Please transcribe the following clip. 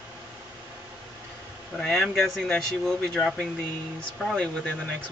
But I am guessing that she will be dropping these probably within the next